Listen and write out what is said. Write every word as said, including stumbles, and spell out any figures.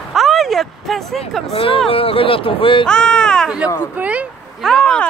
Ah, il a passé comme ça. Euh, il a tombé. Ah! Il l'a coupé, il l'a.